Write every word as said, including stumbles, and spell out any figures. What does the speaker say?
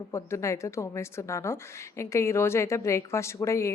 పొద్దున్న అయితే తోమేస్తున్నాను. ఇంకా ఈరోజు అయితే బ్రేక్ఫాస్ట్ కూడా.